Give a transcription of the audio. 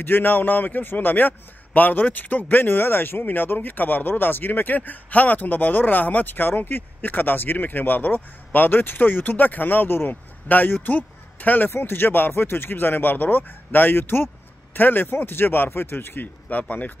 Видеои нав нав мекунем, шумо дамия. Бардори ТикТок, бениҳоят аз шумо миннатдорам, ки бардоро дастгирӣ мекунед. Ҳаматон да, бардоро, раҳмати карон, ки иқа дастгирӣ мекунем, бардоро. Бардори ТикТок, Ютуб да канал дорум. Дар Ютуб Телефон ТЖ ба ҳарфҳои тоҷикӣ бизанем, бардоро. Дар Ютуб Телефон ТЖ ба ҳарфҳои тоҷикӣ. Дар панаи.